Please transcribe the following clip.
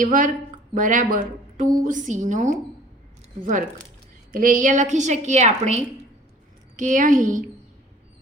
વર્ગ બરાબર ટુ સીનો વર્ગ. એટલે અહીંયા લખી શકીએ આપણે કે અહીં.